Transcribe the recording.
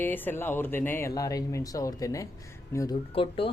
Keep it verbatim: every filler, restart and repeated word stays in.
Place ಎಲ್ಲ ಅವ್ರದ್ದೇನೆ, ಎಲ್ಲ arrangements ಅವ್ರದ್ದೇನೆ. ನೀವು ದುಡ್ಡು ಕೊಟ್ಟು.